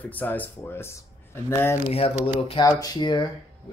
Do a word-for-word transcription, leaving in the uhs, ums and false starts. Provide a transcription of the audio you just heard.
Size for us. And then we have a little couch here.